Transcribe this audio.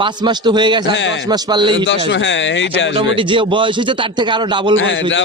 5 মাস তো হয়ে গেছে, আর 10 মাস পারলেই 10 মাস, হ্যাঁ, এইটা আসবে। মোটামুটি যে বয়স হয়েছে তার থেকে আরো ডাবল বয়স হইতে।